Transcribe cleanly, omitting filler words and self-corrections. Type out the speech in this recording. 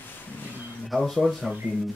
Households have been